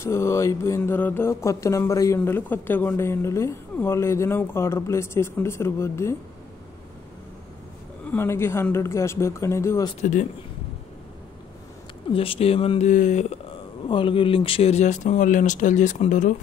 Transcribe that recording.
So అయిపోయిన తర్వాత కొత్త నెంబర్ అయ్యి ఉండాలి, కొత్త అకౌంట్ అయ్యి ఉండాలి. వాళ్ళు ఏదైనా ఒక ఆర్డర్ ప్లేస్ చేసుకుంటే సరిపోద్ది, మనకి 100 క్యాష్ బ్యాక్ అనేది వస్తుంది. జస్ట్ ఏమంది వాళ్ళకి లింక్ షేర్ చేస్తాం, వాళ్ళు ఇన్స్టాల్ చేసుకుంటారు.